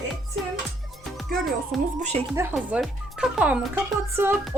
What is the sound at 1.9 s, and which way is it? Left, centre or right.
Speech, right.